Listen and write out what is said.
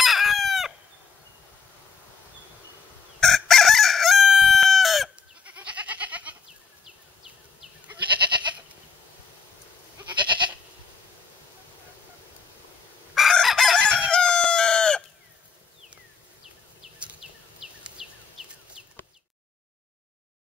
(no speech)